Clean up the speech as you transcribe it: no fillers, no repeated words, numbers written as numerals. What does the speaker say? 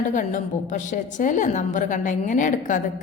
കണ്ണും പോവും. പക്ഷെ ചില നമ്പർ കണ്ട എങ്ങനെ എടുക്കാതെ.